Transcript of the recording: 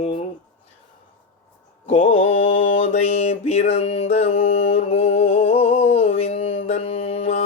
கோதை பிறந்த ஊர் கோவிந்தன்.